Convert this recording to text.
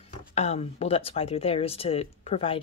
Well, that's why they're there, is to provide